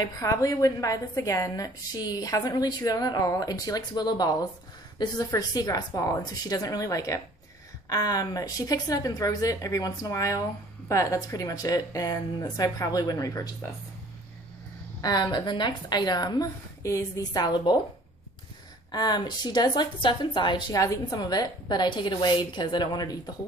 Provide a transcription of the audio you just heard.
I probably wouldn't buy this again. She hasn't really chewed on it at all, and she likes willow balls. This is the first seagrass ball, and so she doesn't really like it. She picks it up and throws it every once in a while, but that's pretty much it, and so I probably wouldn't repurchase this. The next item is the salad bowl. She does like the stuff inside. She has eaten some of it, but I take it away because I don't want her to eat the whole